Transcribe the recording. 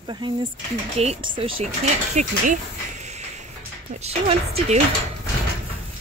Behind this gate so she can't kick me, which she wants to do.